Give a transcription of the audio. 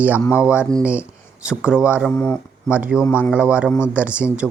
ఈ అమ్మవారిని శుక్రవారము మరియు మంగళవారము దర్శించు.